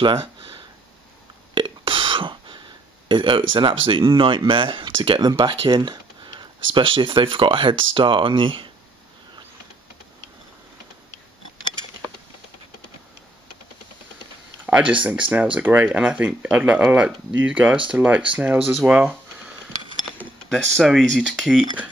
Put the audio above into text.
It's an absolute nightmare to get them back in, especially if they've got a head start on you. I just think snails are great, and I think I'd like you guys to like snails as well. They're so easy to keep.